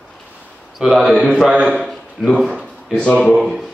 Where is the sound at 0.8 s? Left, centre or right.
Centre.